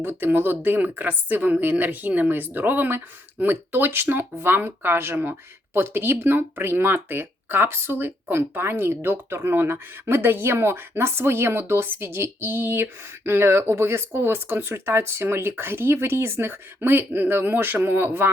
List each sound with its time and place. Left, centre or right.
0.0 s a woman's voice: right